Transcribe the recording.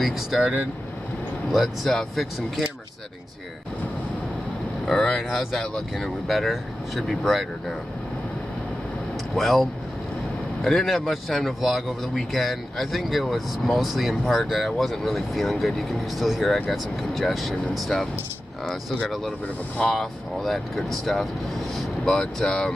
Week started. Let's fix some camera settings here. All right, how's that looking? Are we better? Should be brighter now. Well, I didn't have much time to vlog over the weekend. I think it was mostly in part that I wasn't really feeling good. You can still hear I got some congestion and stuff. Still got a little bit of a cough, all that good stuff. But